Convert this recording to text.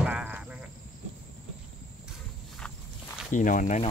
ปลานะฮะ ที่นอนน้อยๆ